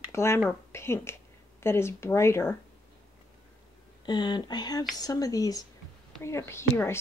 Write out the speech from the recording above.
Glamour Pink that is brighter. And I have some of these right up here. I